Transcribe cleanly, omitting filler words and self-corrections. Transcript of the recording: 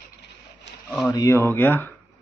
और ये हो गया।